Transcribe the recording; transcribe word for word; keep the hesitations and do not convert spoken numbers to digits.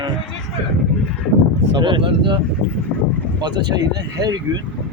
Sabahları da Adaçayı'nı her gün.